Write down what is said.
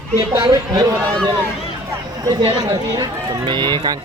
เก็บตังค์ไว้ขายเราเสียเลย ไม่เสียนะขายฟรีนะ จะมีการ